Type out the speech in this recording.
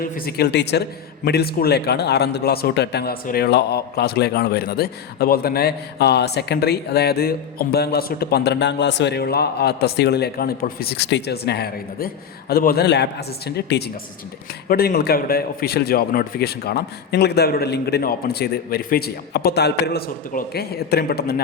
Physical teacher middle സ്കൂളിലേക്കാണ്, ആറാം class തൊട്ട് എട്ടാം ക്ലാസ് വരെയുള്ള ക്ലാസ്സുകളിലേക്കാണ് വരുന്നത്. അതുപോലെ തന്നെ സെക്കൻഡറി, അതായത് ഒമ്പതാം ക്ലാസ് തൊട്ട് 12-ാം ക്ലാസ് വരെയുള്ള തസ്തികകളിലേക്കാണ് ഇപ്പോൾ ഫിസിക്സ് ടീച്ചേഴ്സിനെ ഹയർ ചെയ്യുന്നത്. അതുപോലെ തന്നെ lab assistant, teaching assistant. ഇവിടെ നിങ്ങൾക്ക് അവരുടെ official job notification കാണാം. നിങ്ങൾക്കിത് അവരുടെ ലിങ്ക്ഡിൻ ഓപ്പൺ ചെയ്ത് വെരിഫൈ ചെയ്യാം. അപ്പോൾ താല്പര്യമുള്ള സുഹൃത്തുക്കളൊക്കെ എത്രയും പെട്ടെന്ന് തന്നെ.